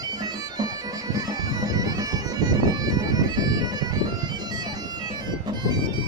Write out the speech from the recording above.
(no speech)